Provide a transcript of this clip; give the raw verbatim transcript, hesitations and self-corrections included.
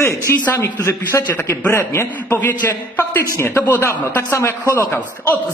Wy, ci sami, którzy piszecie takie brednie, powiecie, faktycznie, to było dawno, tak samo jak Holokaust. Od